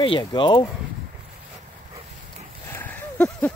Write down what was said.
There you go.